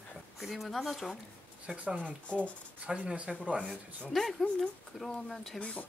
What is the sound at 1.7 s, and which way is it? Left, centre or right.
Speech, right.